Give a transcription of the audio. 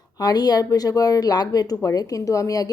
হাঁড়ি আর pressure cooker লাগবে একটু পরে, কিন্তু আমি আগে।